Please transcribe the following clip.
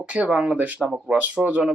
বাংলাদেশ নামক রাষ্ট্র।